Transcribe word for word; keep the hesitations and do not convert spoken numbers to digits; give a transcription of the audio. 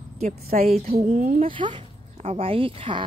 เก็บใส่ถุงนะคะ เอาไว้ขาย